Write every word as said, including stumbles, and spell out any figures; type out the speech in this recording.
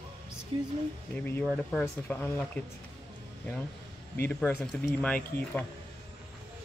Excuse me? Maybe you are the person for unlock it. You know? Be the person to be my keeper.